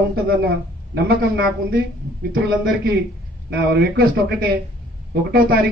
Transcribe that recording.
ఉంటుందన్న నమ్మకం నాకుంది. మిత్రులందరికీ నా రిక్వెస్ట్ ఒకటే, 1వ తారీఖు.